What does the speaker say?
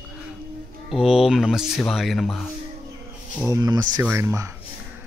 ఓం నమః శివాయ నమః. ఓం నమః శివాయ నమః.